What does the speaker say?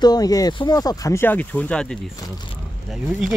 또 이게 숨어서 감시하기 좋은 자들이 있어. 이게.